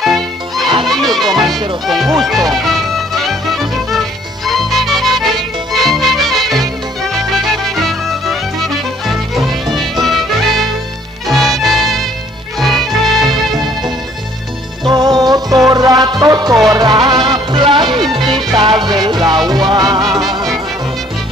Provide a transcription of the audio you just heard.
Aquí, romancero, con gusto. Totora, totora, plantita del agua.